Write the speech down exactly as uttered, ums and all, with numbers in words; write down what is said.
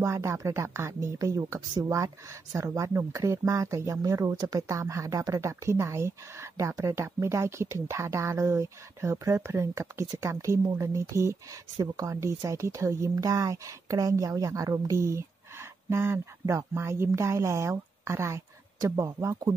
ว่าดาวประดับอาจหนีไปอยู่กับศิวัตร สารวัตรหนุ่มเครียดมากแต่ยังไม่รู้จะไปตามหาดาวประดับที่ไหน ดาวประดับไม่ได้คิดถึงธาดาเลย เธอเพลิดเพลินกับกิจกรรมที่มูลนิธิ ศิวกรดีใจที่เธอยิ้มได้ แกล้งเย้าอย่างอารมณ์ดี น่าน ดอกไม้ยิ้มได้แล้ว อะไร จะบอกว่าคุณ